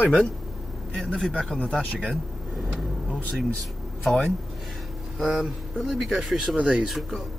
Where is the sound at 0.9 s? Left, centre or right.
Centre.